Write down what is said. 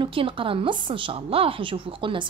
كي نقرا النص ان شاء الله راح نشوفوا قلنا.